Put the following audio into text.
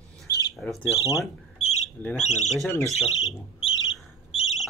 عرفت يا اخوان؟ اللي نحن البشر نستخدمه.